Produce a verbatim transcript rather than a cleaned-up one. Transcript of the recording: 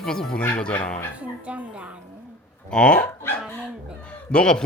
싶어서 보낸 거잖아. 진짠데 아닌. 어? 아닌데. 너가.